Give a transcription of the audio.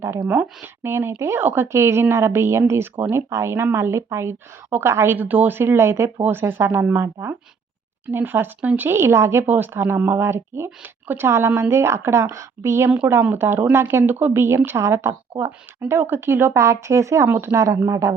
ఉంటారేమో. నేనైతే ఒక కేజీన్నర బియ్యం తీసుకొని పైన మళ్ళీ ఒక 5 దోసిళ్ళు అయితే పోసేసాను అనమాట. నేను ఫస్ట్ నుంచి ఇలాగే పోస్తాను అమ్మవారికి. చాలామంది అక్కడ బియ్యం కూడా అమ్ముతారు. నాకెందుకో బియ్యం చాలా తక్కువ, అంటే 1 కిలో ప్యాక్ చేసి అమ్ముతున్నారనమాట.